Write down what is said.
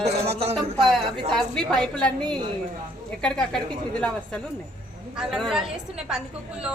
మొత్తం అవి తవ్వి పైపులన్నీ ఎక్కడికక్కడికి శిథిలావస్థలు ఉన్నాయి. రంధ్రాలు చేస్తున్నాయి పందికొక్కుల్లో.